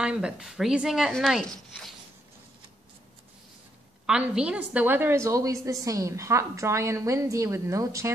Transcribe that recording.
But freezing at night. On Venus, the weather is always the same, hot, dry, and windy with no chance.